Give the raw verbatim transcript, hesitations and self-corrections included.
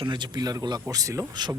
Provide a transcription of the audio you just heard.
যে পিলারগুলো করছিল সব।